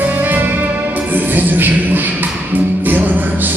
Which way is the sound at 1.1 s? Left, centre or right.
Right.